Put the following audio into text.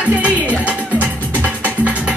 Bateria.